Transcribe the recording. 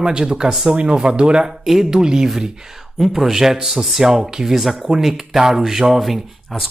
De educação inovadora EduLivre, um projeto social que visa conectar o jovem às